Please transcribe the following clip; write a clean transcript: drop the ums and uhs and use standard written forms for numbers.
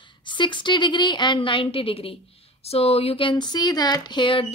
60 degree and 90 degree. So you can see that here.